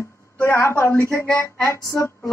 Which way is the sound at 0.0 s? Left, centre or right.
Left.